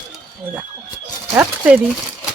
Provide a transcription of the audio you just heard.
এই দেখো, তেরি।